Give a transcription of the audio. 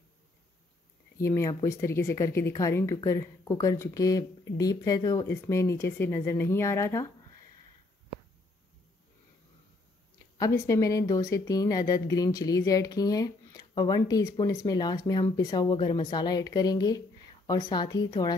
ये मैं आपको इस तरीके से करके दिखा रही हूँ। कुकर चूँकि डीप है तो इसमें नीचे से नज़र नहीं आ रहा था। अब इसमें मैंने 2 से 3 अदद green chillies add की हैं और 1 टीस्पून इसमें लास्ट में हम पिसा हुआ गरम मसाला ऐड करेंगे और साथ ही थोड़ा।